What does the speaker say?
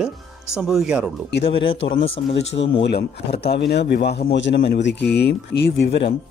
സംഭവിക്കാറുള്ളൂ. ഇതവര് തുറന്ന് സമ്മതിച്ചത് മൂലം ഭർത്താവിന് വിവാഹമോചനം അനുവദിക്കുകയും ഈ വിവരം